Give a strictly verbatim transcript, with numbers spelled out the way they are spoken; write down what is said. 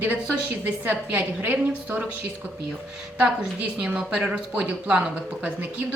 дев'ятсот шістдесят п'ять гривнів сорок шість копійок. Також здійснюємо перерозподіл планових показників.